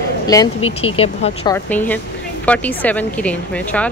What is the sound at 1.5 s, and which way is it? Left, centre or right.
A woman's voice, centre.